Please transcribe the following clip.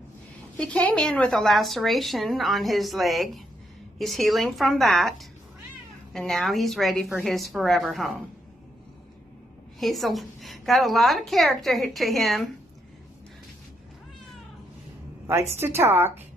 He came in with a laceration on his leg. He's healing from that, and now he's ready for his forever home. He's got a lot of character to him. Likes to talk.